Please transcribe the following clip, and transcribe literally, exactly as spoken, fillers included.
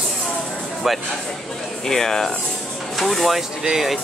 But yeah, food-wise today, I